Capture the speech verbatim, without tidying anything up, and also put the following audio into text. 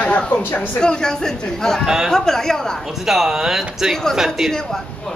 要共襄盛共襄盛举哈。他本来要来，我知道啊，这结果他今天晚。